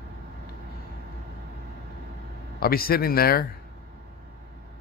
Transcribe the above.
I'll be sitting there.